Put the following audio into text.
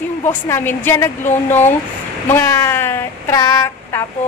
Yung boss namin, diyan nag-loan ng mga truck, tapos